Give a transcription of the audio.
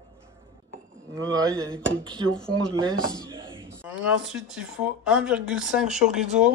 Voilà, il y a les coquilles au fond, je laisse. Ensuite, il faut 1,5 chorizo.